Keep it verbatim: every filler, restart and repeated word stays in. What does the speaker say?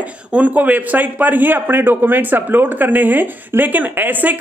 उनको वेबसाइट पर ही अपने डॉक्यूमेंट्स अपलोड करने हैं। लेकिन ऐसे